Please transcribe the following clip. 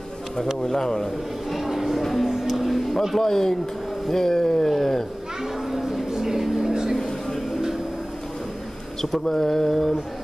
Hakkame lähemale. I'm flying! Yeah! Superman!